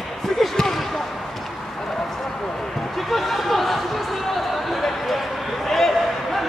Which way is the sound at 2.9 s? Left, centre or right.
Centre.